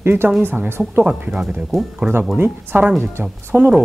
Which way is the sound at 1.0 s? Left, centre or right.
Centre.